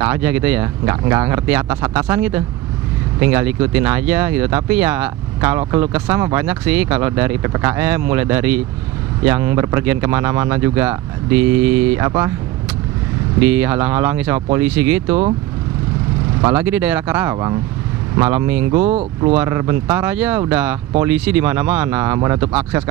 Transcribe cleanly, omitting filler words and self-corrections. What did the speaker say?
Aja gitu ya, nggak ngerti atas-atasan gitu, tinggal ikutin aja gitu. Tapi ya kalau keluh kesah mah banyak sih kalau dari PPKM, mulai dari yang berpergian kemana-mana juga di apa, dihalang-halangi sama polisi gitu. Apalagi di daerah Karawang, malam minggu keluar bentar aja udah polisi di mana-mana menutup akses.